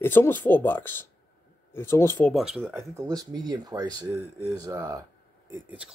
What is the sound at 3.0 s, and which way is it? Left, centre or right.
Speech, centre.